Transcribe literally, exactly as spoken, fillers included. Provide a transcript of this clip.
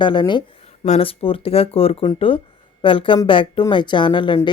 ఉండాలని మనస్ఫూర్తిగా కోరుకుంటూ welcome back to my channel అండి.